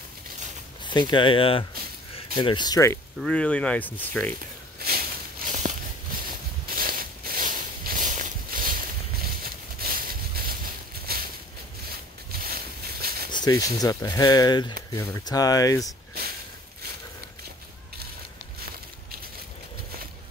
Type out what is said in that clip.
I think and they're straight, really nice and straight. Station's up ahead. We have our ties.